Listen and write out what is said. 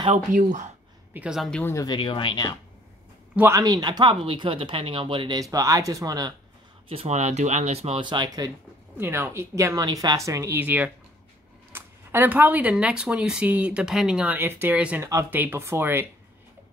Help you because I'm doing a video right now. Well, I mean, I probably could depending on what it is, but I just wanna do endless mode so I could, you know, get money faster and easier. And then probably the next one you see, depending on if there is an update before it,